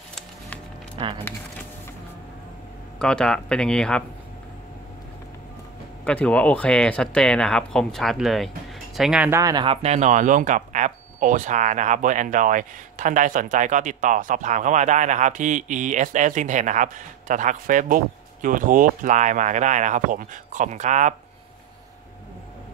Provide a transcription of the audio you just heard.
ก็จะเป็นอย่างนี้ครับ ก็ถือว่าโอเคชัดเจนนะครับ คมชัดเลย ใช้งานได้นะครับ แน่นอนร่วมกับแอป Ocha นะครับบน Android ท่านใดสนใจก็ติดต่อสอบถามเข้ามาได้นะครับที่ ESS Syntech นะครับ จะทัก Facebook YouTube Line มาก็ได้นะครับผม ขอบคุณครับ